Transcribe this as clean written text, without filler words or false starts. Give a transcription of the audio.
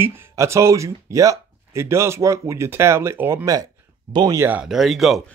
I told you, yep, it does work with your tablet or Mac. Booyah, there you go.